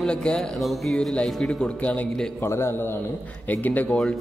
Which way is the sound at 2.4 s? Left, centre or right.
Left.